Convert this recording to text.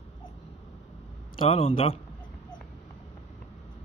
تعال هون، تعال.